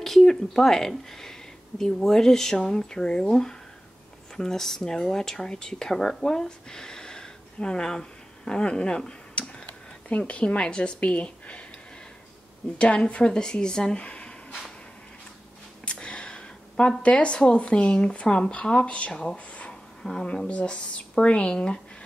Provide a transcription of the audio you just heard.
Cute, but the wood is showing through from the snow I tried to cover it with. I don't know. I think he might just be done for the season. Bought this whole thing from Popshelf. It was a spring.